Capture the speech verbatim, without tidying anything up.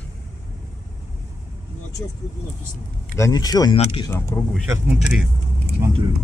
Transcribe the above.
Ну а что в кругу написано? Да ничего не написано в кругу. Сейчас внутри смотрю.